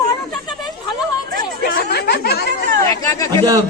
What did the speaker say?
আচ্ছা।